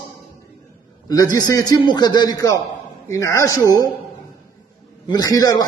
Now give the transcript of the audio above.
الذي سيتم كذلك إنعاشه من خلال.